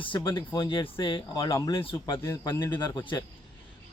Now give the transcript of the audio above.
సిబ్బందికి ఫోన్ చేస్తే వాళ్ళు అంబులెన్స్ 12:30కు వచ్చారు.